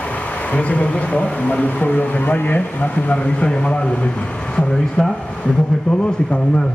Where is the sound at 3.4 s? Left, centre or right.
Centre.